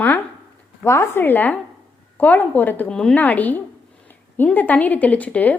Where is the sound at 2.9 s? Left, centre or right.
Centre.